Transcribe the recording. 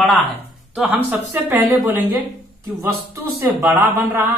बड़ा है, तो हम सबसे पहले बोलेंगे कि वस्तु से बड़ा बन रहा।